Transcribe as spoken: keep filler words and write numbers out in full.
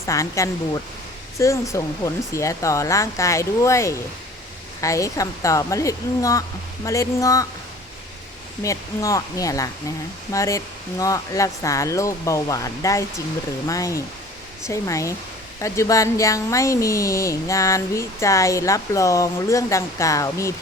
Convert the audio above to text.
สารกันบูด ซึ่งส่งผลเสียต่อร่างกายด้วย ไขคำตอบเมล็ดเงาะเมล็ดเงาะ เม็ดเงาะเนี่ยแหละนะฮะเมล็ดเงาะรักษาโรคเบาหวานได้จริงหรือไม่ ใช่ไหม ปัจจุบันยังไม่มีงานวิจัยรับรองเรื่องดังกล่าวมี